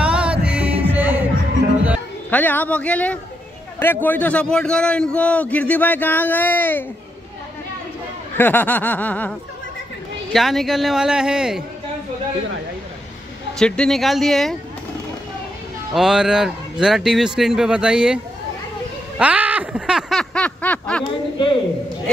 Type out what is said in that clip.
खाली आप अकेले? अरे कोई तो सपोर्ट करो इनको। कीर्ति भाई कहाँ गए? क्या निकलने वाला है? चिट्ठी निकाल दी है और जरा टीवी स्क्रीन पे बताइए।